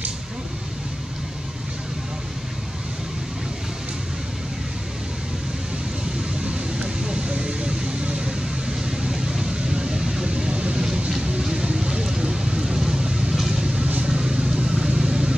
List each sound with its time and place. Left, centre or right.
6.4 s vehicle: right
7.2 s a sound: right
9.1 s vehicle: centre
10.5 s vehicle: right